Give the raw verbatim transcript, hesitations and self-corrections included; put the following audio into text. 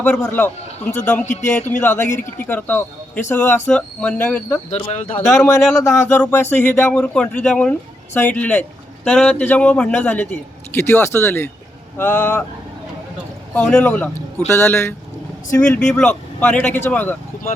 बरं भरला, तुमचं दम किती आहे, तुम्ही दादागिरी किती करता, हे सगळं असं म्हणण्याविरुद्ध दर महिन्याला दहा हजार रुपये असं हे द्या म्हणून, कॉन्ट्री द्या म्हणून सांगितलेले आहेत. तर त्याच्यामुळे भांडणं झाले ते. किती वाजता झाले? अं, पावणे नऊला. कुठं झालंय? सिव्हिल बी ब्लॉक, पाणी टाकीच्या मागं.